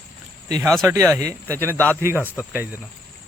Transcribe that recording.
ते ह्यासाठी आहे, त्याच्याने दातही घासतात काही जण.